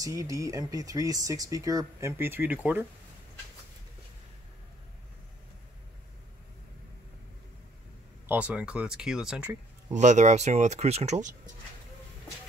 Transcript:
CD, MP3, 6-speaker, MP3 decoder. Also includes keyless entry, leather wrapped steering wheel with cruise controls.